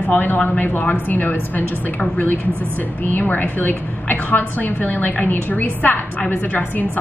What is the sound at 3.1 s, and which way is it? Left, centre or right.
A woman's voice, left.